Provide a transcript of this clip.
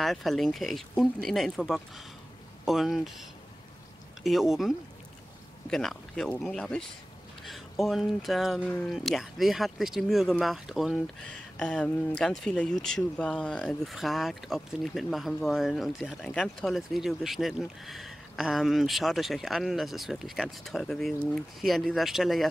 Verlinke ich unten in der Infobox und hier oben, genau, hier oben, glaube ich. Und ja, sie hat sich die Mühe gemacht und ganz viele YouTuber gefragt, ob sie nicht mitmachen wollen. Und sie hat ein ganz tolles Video geschnitten. Schaut euch an, das ist wirklich ganz toll gewesen. Hier an dieser Stelle ja.